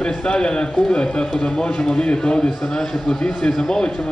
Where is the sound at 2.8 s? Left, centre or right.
Centre.